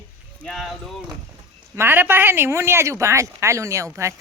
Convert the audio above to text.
ત્યાં દોડું. મારા પાસે નહીં, હું ન્યા જ ઊભા. હાલ હાલ, હું ન્યા ઊભા. હાલ.